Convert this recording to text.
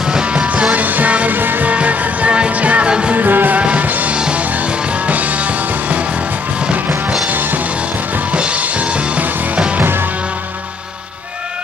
Strange kind of voodoo, it's a strange kind of voodoo.